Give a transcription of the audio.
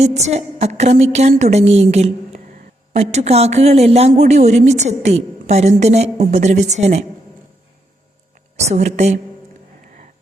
തിരിച്ച് ആക്രമിക്കാൻ തുടങ്ങിയെങ്കിൽ മറ്റു കാക്കകളെല്ലാം കൂടി ഒരുമിച്ചെത്തി പരുന്തിനെ ഉപദ്രവിച്ചേനെ. സുഹൃത്തെ,